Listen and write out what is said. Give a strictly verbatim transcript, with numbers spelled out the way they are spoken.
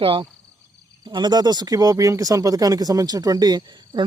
Annadata Sukhibhava PM Kisan పథకానికి సంబంధించినటువంటి.